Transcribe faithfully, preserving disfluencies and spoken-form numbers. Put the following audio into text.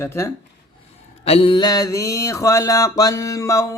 সাথে। الذي خلق الموت।